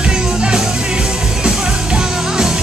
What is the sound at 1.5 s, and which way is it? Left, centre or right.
Music, centre.